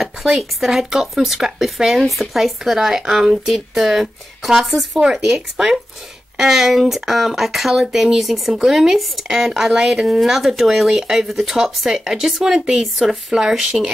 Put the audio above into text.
appliques that I had got from Scrap with Friends, the place that I did the classes for at the expo. And I coloured them using some Glimmermist, and I layered another doily over the top. So I just wanted these sort of flourishing